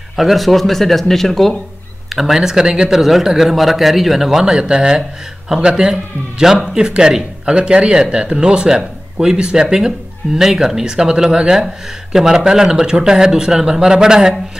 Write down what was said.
अगर सोर्स में से डेस्टिनेशन को माइनस करेंगे तो रिजल्ट अगर हमारा कैरी जो है ना 1 आ जाता है, हम कहते हैं jump if carry. अगर कैरी आता है तो नो स्वैप, कोई भी स्वैपिंग नहीं करनी। इसका मतलब है कि हमारा पहला नंबर छोटा है, दूसरा नंबर हमारा बड़ा है।